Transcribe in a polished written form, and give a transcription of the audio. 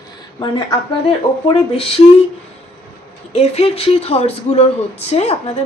মানে আপনাদের ওপরে বেশি এফেক্ট সেই থটসগুলোর হচ্ছে আপনাদের।